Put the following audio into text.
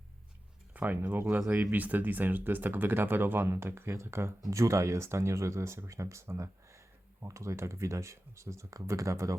Fajny, w ogóle zajebisty design, że to jest tak wygrawerowane, taka dziura jest, a nie, że to jest jakoś napisane. O, tutaj tak widać, że to jest tak wygrawerowane.